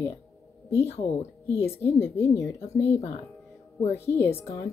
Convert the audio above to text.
Behold, he is in the vineyard of Naboth, where he is gone.